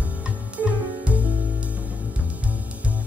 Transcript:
(no speech)